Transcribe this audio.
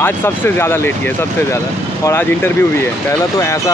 आज सबसे ज़्यादा लेट किया है, सबसे ज़्यादा। और आज इंटरव्यू भी है। पहला तो ऐसा।